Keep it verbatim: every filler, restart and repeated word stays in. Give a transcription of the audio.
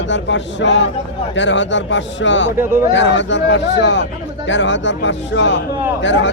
হাজার পাঁচশো, তেরো হাজার পাঁচশো, তেরো হাজার পাঁচশো, তেরো হাজার পাঁচশো, তেরো।